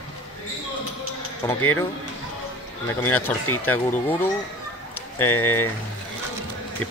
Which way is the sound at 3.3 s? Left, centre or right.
Centre.